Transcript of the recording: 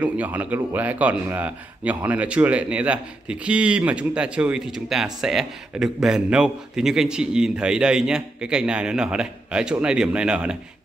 Nụ nhỏ là cái nụ đấy, còn nhỏ này là chưa lệ né ra. Thì khi mà chúng ta chơi thì chúng ta sẽ được bền lâu. Thì như các anh chị nhìn thấy đây nhé, cái cành này nó nở đây. Đấy, chỗ này điểm này nở này.